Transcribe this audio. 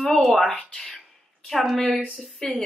Svårt. Cammy och Josefin.